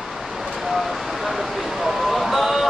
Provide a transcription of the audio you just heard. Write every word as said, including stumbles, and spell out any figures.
감사합니다.